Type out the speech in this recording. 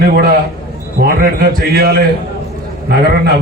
కూడా మోడరేట్గా చెయ్యాలి, నగరాన్ని.